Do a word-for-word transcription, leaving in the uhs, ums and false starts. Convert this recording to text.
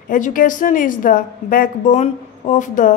Education is the backbone of the